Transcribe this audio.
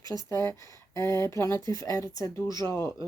Przez te planety w RC dużo.